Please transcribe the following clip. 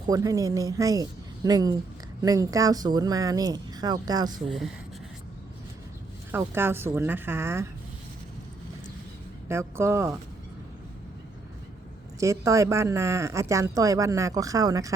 คนให้เนี่ยนี่ให้1190มานี่เข้า90เข้า90นะคะ แล้วก็ เจ๊ต้อยบ้านนา อาจารย์ต้อยบ้านนาก็เข้านะคะ